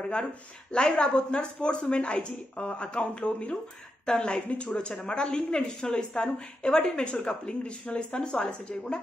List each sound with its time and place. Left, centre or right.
0.0 s speech: left
4.7 s speech: centre